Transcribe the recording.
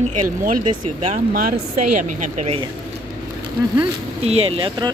El mall de Ciudad Marsella, mi gente bella. Y el otro.